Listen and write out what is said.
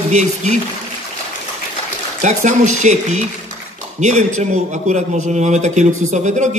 Wiejskich. Tak samo ścieki. Nie wiem, czemu akurat może my mamy takie luksusowe drogi.